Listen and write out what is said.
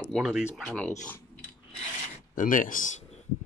One of these panels, and this.